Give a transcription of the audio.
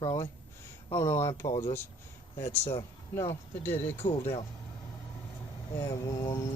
Probably. Oh no, I apologize. That's no, it did. It cooled down. And